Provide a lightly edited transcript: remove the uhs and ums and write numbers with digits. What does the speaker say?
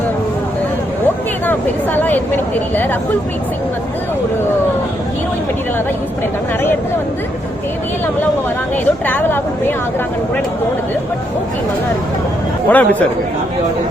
Okay தான், பெருசாலாம் எதுவுமே எனக்கு தெரியல. ரகுல் பிரீத் சிங் வந்து ஒரு ஹீரோயின் மெட்டீரியலாக தான் யூஸ் பண்ணியிருக்காங்க. நிறைய இடத்துல வந்து தேவையே இல்லாமலாம் அவங்க வராங்க. ஏதோ டிராவல் ஆகணுமே ஆகுறாங்கன்னு கூட எனக்கு தோணுது. பட் ஓகே, நல்லா இருக்கு. படம் எப்படி சார் இருக்கு?